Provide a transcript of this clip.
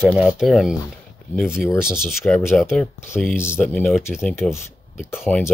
Out there and new viewers and subscribers out there, please let me know what you think of the coins.